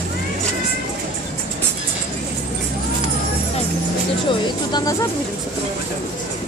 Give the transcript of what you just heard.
Ты что, и туда назад будем собираться?